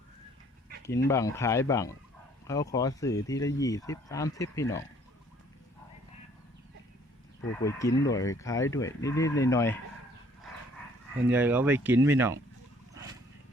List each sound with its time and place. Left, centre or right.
1.0 s speech: centre
7.6 s speech: centre
11.3 s speech: centre